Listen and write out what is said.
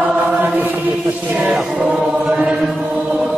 Come faceva.